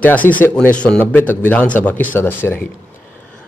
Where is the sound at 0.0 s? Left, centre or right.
Left.